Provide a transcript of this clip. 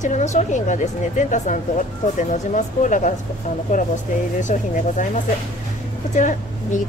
ちらの商品がですね、ゼンタさんと当店ノジマスコーラがコラボしている商品でございます。こちら右